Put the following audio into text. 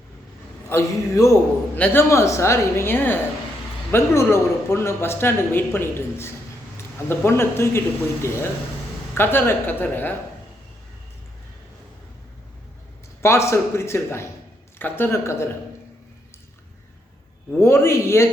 ஐயோ நிஜமா சார், இவங்க பெங்களூரில் ஒரு பொண்ணு பஸ் ஸ்டாண்டுக்கு வெயிட் பண்ணிகிட்டு இருந்துச்சு. அந்த பொண்ணை தூக்கிட்டு போயிட்டு கதற கதற பார்சல் பிரிச்சிருக்காங்க. கதற கதற ஒரு.